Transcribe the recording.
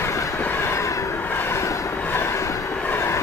(no speech)